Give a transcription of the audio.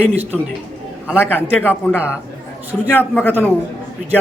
ఇస్తుంది. అలాగే అంతేకాకుండా సృజనాత్మకతను.